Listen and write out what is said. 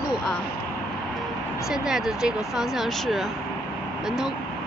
路啊，现在的这个方向是文通。